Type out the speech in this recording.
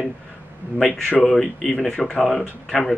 Make sure, even if your camera